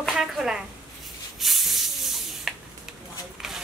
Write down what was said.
卡过来。